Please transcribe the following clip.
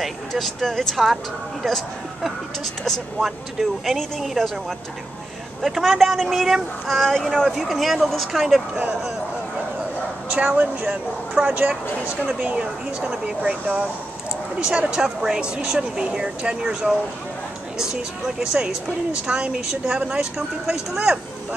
He just, it's hot. He just doesn't want to do anything he doesn't want to do. But come on down and meet him. You know, if you can handle this kind of challenge and project, he's going to be a great dog. But he's had a tough break. He shouldn't be here. 10 years old. He's, like I say, he's put in his time. He should have a nice, comfy place to live.